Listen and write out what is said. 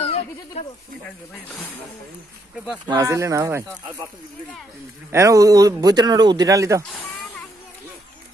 মাছ না ভাই। এনে ভিতরে নোড় উদ্দিনালি তো।